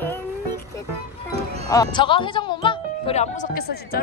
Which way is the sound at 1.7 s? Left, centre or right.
Centre.